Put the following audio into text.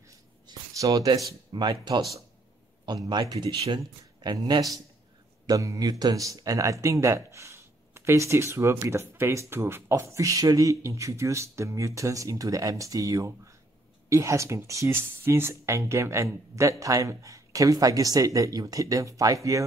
So that's my thoughts on my prediction. And next, the mutants. And I think that Phase 6 will be the phase to officially introduce the mutants into the MCU. It has been teased since Endgame, and that time Kevin Feige said that it will take them 5 years.